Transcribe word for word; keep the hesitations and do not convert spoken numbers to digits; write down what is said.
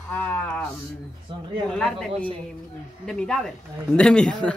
A burlar de mi, de mi Daver. De mi.